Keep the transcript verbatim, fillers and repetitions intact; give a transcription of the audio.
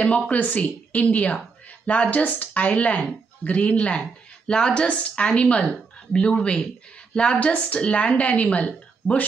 Democracy, India. Largest island, Greenland. Largest animal, blue whale. Largest land animal, bush.